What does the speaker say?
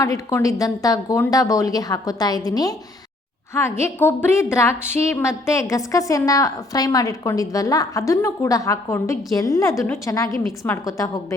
ಮಾಡಿಟ್ಕೊಂಡಿದ್ದಂಥ ಗೋಂಡಾ ಬೌಲ್ಗೆ ಹಾಕೋತಾ ಇದ್ದೀನಿ. ಹಾಗೆ ಕೊಬ್ಬರಿ, ದ್ರಾಕ್ಷಿ ಮತ್ತು ಗಸಗಸೆಯನ್ನು ಫ್ರೈ ಮಾಡಿಟ್ಕೊಂಡಿದ್ವಲ್ಲ, ಅದನ್ನು ಕೂಡ ಹಾಕ್ಕೊಂಡು ಎಲ್ಲದನ್ನು ಚೆನ್ನಾಗಿ ಮಿಕ್ಸ್ ಮಾಡ್ಕೋತಾ ಹೋಗಬೇಕು.